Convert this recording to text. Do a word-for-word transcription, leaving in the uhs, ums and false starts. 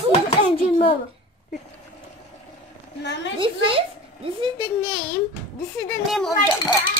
Engine Mama. This is this is the name. This is the name of the.